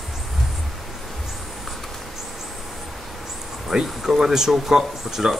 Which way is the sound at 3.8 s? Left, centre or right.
Centre.